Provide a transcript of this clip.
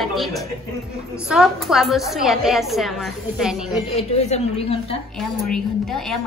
চব খোৱা বস্তু ইয়াতে আছে আমাৰ ডাইনিঙত। এইটো হৈছে মুড়ি ঘণ্টা। এয়া মুড়ি ঘণ্টা, এয়া।